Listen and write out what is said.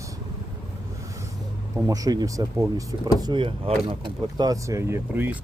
По машині все повністю працює, гарна комплектація, є круїз.